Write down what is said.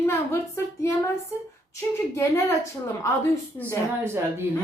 Bilmem vırt zırt diyemezsin. Çünkü genel açılım adı üstünde. Sana özel değil.